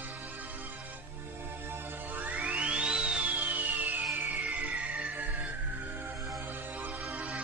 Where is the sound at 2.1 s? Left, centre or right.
Right.